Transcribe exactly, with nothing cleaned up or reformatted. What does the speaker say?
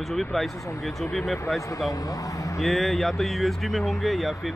जो भी प्राइसेस होंगे, जो भी मैं प्राइस बताऊंगा, ये या तो U S D में होंगे या फिर।